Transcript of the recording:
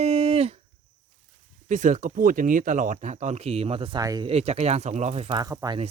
พี่เสือก็พูดอย่างนี้ตลอดนะตอนขี่มอเตอร์ไซค์เอ้ยจักรยานสองล้อไฟฟ้าเข้าไปใน